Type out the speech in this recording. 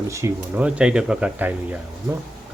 မရှိဘူးပေါ့နော်ကြိုက်တဲ့ဘက်ကတိုင်းလို့ရတယ်ပေါ့နော်။